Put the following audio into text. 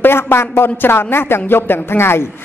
ពះបានបុណ្យច្រើនណាស់ទាំងយប់ទាំងថ្ងៃ។